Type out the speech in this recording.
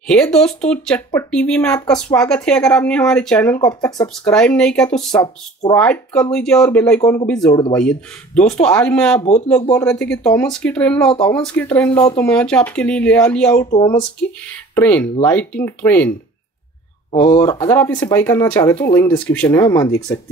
हे दोस्तों, चटपट टीवी में आपका स्वागत है। अगर आपने हमारे चैनल को अब तक सब्सक्राइब नहीं किया तो सब्सक्राइब कर लीजिए और बेल आइकॉन को भी जरूर दबाइए। दोस्तों आज मैं आप बहुत लोग बोल रहे थे कि थॉमस की ट्रेन लाओ, थॉमस की ट्रेन लाओ, तो मैं आज आपके लिए ले आ लिया हूँ थॉमस की train, lighting train. और अगर आप इसे बाई करना चाह रहे हो तो लिंक डिस्क्रिप्शन में आप देख सकते हैं।